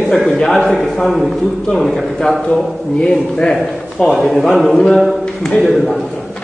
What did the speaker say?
Mentre quegli altri che fanno di tutto non è capitato niente. Poi gliene vanno una meglio dell'altra.